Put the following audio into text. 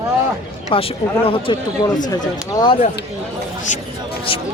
পাশে ওগুলো হচ্ছে একটু বড় সাইজের।